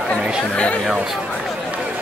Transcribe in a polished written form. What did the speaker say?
Formation than anything else.